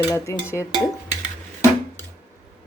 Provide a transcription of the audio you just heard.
எல்லாத்தையும் சேர்த்து.